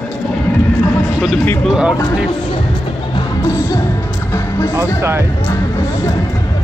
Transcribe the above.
So the people are sleep outside.